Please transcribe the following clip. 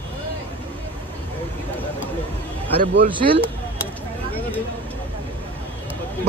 अरे बोलशील.